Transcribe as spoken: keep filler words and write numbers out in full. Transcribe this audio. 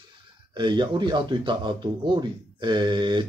E ia ori atu i tā atu ori, e.